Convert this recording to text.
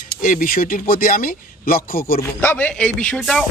এই বিষয়টির প্রতি আমি লক্ষ্য করব। তবে এই বিষয়টা